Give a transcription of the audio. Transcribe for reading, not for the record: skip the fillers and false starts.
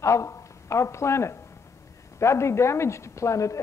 Our planet, badly damaged planet.